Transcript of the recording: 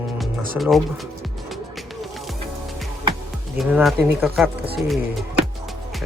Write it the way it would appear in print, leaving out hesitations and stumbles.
Nasa loob. Hindi na natin ika-cut kasi.